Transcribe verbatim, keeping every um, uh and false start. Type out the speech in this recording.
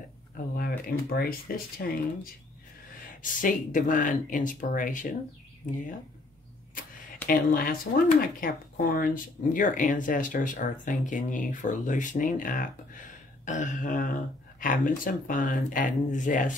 I love it. Embrace this change. Seek divine inspiration. Yeah. And last one, my Capricorns, your ancestors are thanking you for loosening up, uh-huh, having some fun, adding zest.